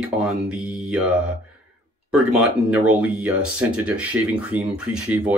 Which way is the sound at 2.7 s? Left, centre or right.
Centre.